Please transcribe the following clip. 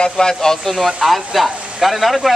That's why it's also known as that. Got another.